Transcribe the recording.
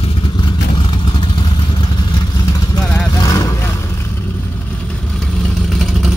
Gotta have that one.